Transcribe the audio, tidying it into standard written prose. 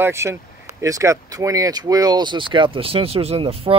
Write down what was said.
It's got 20-inch wheels. It's got the sensors in the front.